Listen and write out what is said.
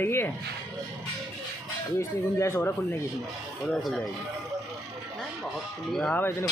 ये अभी इसकी गुंजाइश हो रहा है खुलने की, इसमें थोड़ा खुल जाएगी। बहुत खुली। हाँ भाई, इतनी।